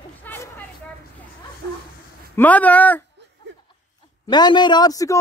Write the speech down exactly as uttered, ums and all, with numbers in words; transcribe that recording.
Mother! Man-made obstacle.